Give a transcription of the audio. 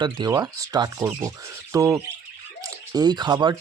দেওয়া স্টার্ট করব। তো এই খাবার।